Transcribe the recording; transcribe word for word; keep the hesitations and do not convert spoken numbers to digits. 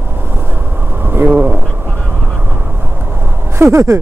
ಇವು.